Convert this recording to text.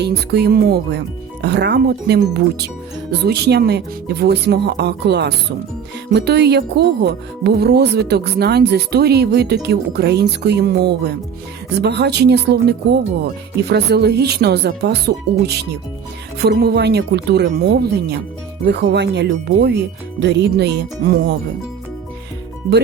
Української мови «Грамотним будь» з учнями 8 А класу, метою якого був розвиток знань з історії витоків української мови, збагачення словникового і фразеологічного запасу учнів, формування культури мовлення, виховання любові до рідної мови.